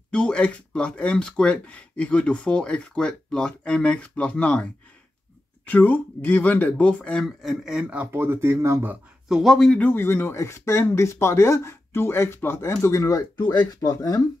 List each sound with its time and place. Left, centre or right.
0.1 s speech: centre
5.7 s speech: left
7.4 s a man's voice: centre
8.0 s speech: right
9.3 s speech: centre
9.8 s speech: left
13.4 s speech: left